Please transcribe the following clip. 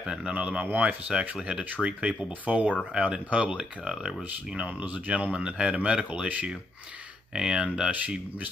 I know that my wife has actually had to treat people before out in public. There was a gentleman that had a medical issue, and she just